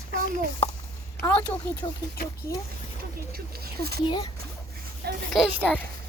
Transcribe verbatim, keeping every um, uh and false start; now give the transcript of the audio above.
Tamam. Aa, çok iyi, çok iyi, çok iyi. Çok iyi, çok iyi. Çok iyi. Arkadaşlar.